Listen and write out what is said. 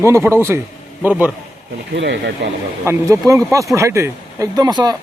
2-2 फुटा ऊस आहे बरोबर. त्याला ठेवलं काय पाला? आणि जो पण 5 फूट हाईट आहे एकदम असा.